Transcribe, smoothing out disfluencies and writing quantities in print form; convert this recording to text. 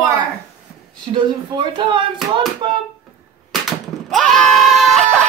She does it 4 times. Watch, Mom. Ah!